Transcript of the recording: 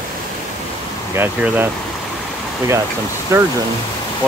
You guys hear that? We got some sturgeon.